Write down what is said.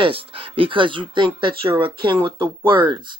Because you think that you're a king with the words.